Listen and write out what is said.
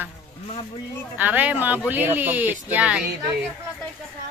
Mga bulilit. Are, mga bulilit. Yan.